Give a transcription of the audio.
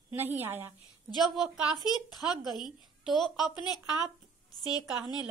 नहीं आया। जब वह काफी थक गई तो अपने आप से कहने।